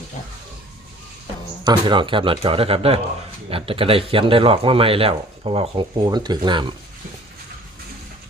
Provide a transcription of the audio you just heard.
เอาพี่น้องแคปหน้าจอได้ครับเด้ออาจจะก็ได้เขียนได้ลอกมาใหม่แล้ว เพราะว่าของปูมันถึกน้ำ